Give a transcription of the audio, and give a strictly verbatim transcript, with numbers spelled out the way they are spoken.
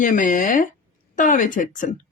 Yemeğe davet ettin.